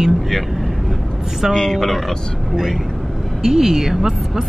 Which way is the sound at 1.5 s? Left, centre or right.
Left.